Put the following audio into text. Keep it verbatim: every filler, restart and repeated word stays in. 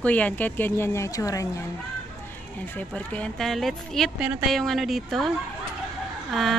Ko yan, kahit ganyan yung itsura niyan. Yan, favorite ko yan. Tara, let's eat. Meron tayong ano dito. Ah,